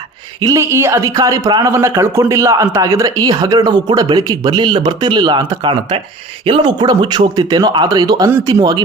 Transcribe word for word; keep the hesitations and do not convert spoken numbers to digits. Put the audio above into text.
ಇಲ್ಲಿ ಈ ಅಧಿಕಾರಿ ಪ್ರಾಣವನ್ನ ಕಳ್ಕೊಂಡಿಲ್ಲ ಅಂತ ಆಗಿದ್ರೆ ಈ ಹಗರಣವು ಕೂಡ ಬೆಳಕಿಗೆ ಬರಲಿಲ್ಲ, ಬರ್ತಿರ್ಲಿಲ್ಲ ಅಂತ ಕಾಣುತ್ತೆ. ಎಲ್ಲವೂ ಕೂಡ ಮುಚ್ಚಿ ಹೋಗ್ತಿತ್ತೇನೋ. ಆದರೆ ಇದು ಅಂತಿಮವಾಗಿ.